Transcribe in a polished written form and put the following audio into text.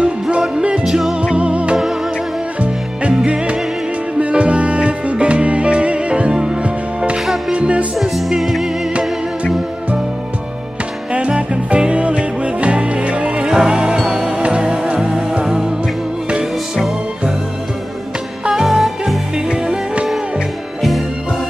Brought me joy and gave me life again. Happiness is here, and I can feel it within. I feel so good. I can feel it. In my